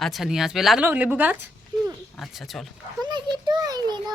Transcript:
আচ্ছা, নিয়ে আসবে। লাগলো লেবু গাছ? আচ্ছা চলো।